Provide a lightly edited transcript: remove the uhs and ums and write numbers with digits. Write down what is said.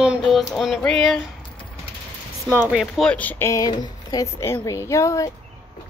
Storm doors on the rear, small rear porch, and fenced in rear yard.